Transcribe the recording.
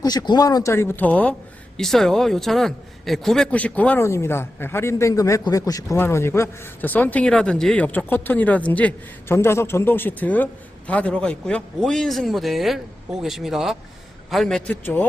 99만원짜리부터 있어요. 이 차는 999만원입니다. 할인된 금액 999만원이고요. 썬팅이라든지 옆쪽 커튼이라든지 전좌석 전동 시트 다 들어가 있고요. 5인승 모델 보고 계십니다. 발 매트 쪽.